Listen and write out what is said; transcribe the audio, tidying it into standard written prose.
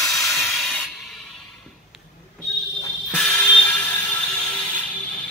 (no speech)